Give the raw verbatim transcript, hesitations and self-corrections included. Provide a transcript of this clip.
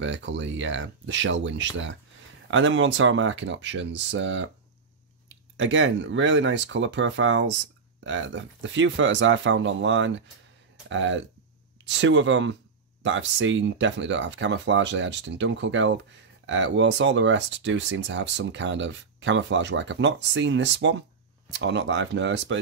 Vehicle, the, uh, the shell winch there. And then we're on to our marking options. Uh, again, really nice colour profiles. Uh, the, the few photos I found online, uh, two of them that I've seen definitely don't have camouflage, they are just in Dunkelgelb. Uh, whilst all the rest do seem to have some kind of camouflage work. I've not seen this one, or not that I've noticed, but